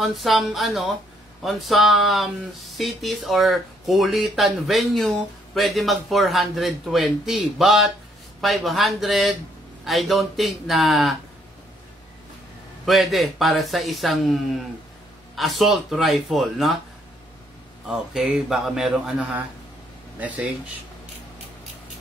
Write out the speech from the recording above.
On some cities or kulitan venue, pwede mag 420. But 500, I don't think na pwede para sa isang assault rifle, no? Okay, baka merong ano ha, message.